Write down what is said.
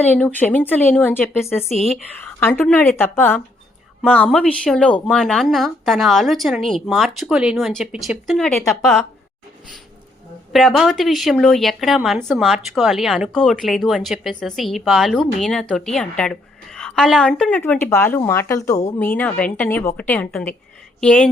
క్షమించలేను అని చెప్పేసేసి అంటున్నాడే తప్ప, మా అమ్మ విషయంలో మా నాన్న తన ఆలోచనని మార్చుకోలేను అని చెప్పి చెప్తున్నాడే తప్ప ప్రభావతి విషయంలో ఎక్కడా మనసు మార్చుకోవాలి అనుకోవట్లేదు అని చెప్పేసేసి బాలు మీనాతోటి అంటాడు. అలా అంటున్నటువంటి బాలు మాటలతో మీనా వెంటనే ఒకటే అంటుంది. ఏం